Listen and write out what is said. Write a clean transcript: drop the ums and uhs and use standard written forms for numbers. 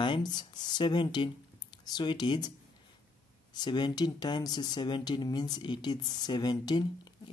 Times 17. So it is 17 times 17 means it is 17.